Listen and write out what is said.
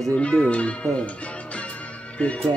In doom, huh? Good.